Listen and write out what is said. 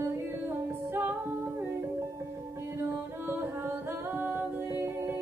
You I'm sorry, you don't know how lovely.